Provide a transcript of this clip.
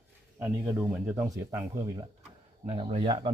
อันนี้ก็ดูเหมือนจะต้องเสียตังค์เพิ่มอีกแล้วนะครับ ระยะก็